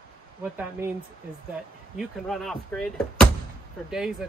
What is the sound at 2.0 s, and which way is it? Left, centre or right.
Speech, centre.